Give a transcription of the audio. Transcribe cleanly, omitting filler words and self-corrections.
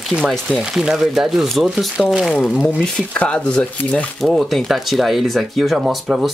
O que mais tem aqui? Na verdade, os outros estão mumificados aqui, né? Vou tentar tirar eles aqui, eu já mostro pra vocês.